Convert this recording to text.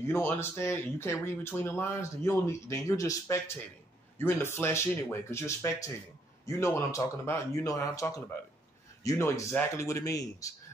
You don't understand and you can't read between the lines, then you're just spectating. You're in the flesh anyway because you're spectating. You know what I'm talking about and you know how I'm talking about it. You know exactly what it means.